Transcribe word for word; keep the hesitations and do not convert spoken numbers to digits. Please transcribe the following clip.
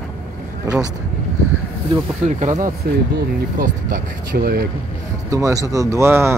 Пожалуйста. Судя по процедуре коронации, был он не просто так человек. Думаю, что это два.